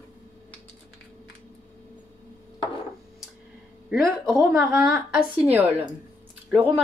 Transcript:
Le romarin à cinéole. Le romarin